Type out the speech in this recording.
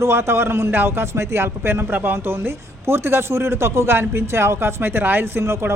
వాతావరణం ఉండే అవకాశం అయితే ఈ అల్పపీడనం ప్రభావంతో ఉంది. పూర్తిగా సూర్యుడు తక్కువగా అనిపించే అవకాశం అయితే రాయలసీమలో కూడా.